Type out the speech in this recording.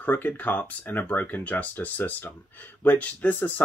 Crooked Cops and a Broken Justice System, which this is